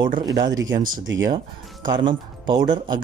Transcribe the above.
Powder ഇടാതിരിക്കാൻ ശ്രദ്ധിക്കുക. കാരണം powder.